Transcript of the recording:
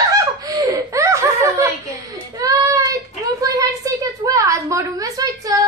Oh my goodness. Alright, we'll play hide and seek as well as Murder Mystery, so.